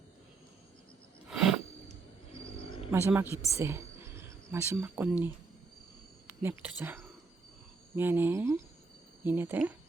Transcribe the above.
마지막 잎새, 마지막 꽃잎 냅두자. 미안해, 니네들.